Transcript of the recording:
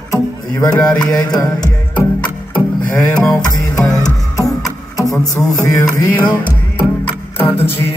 Wie bei Gladiator, ein Helm auf wie Held. Von zu viel Vino, Cantoncini.